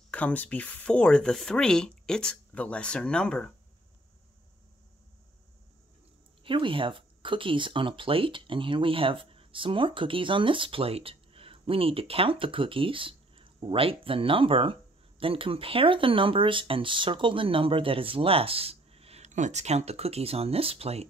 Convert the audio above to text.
comes before the 3, it's the lesser number. Here we have cookies on a plate, and here we have some more cookies on this plate. We need to count the cookies, write the number, then compare the numbers and circle the number that is less. Let's count the cookies on this plate.